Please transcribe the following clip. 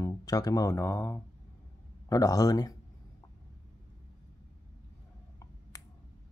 Cho cái màu nó đỏ hơn ấy.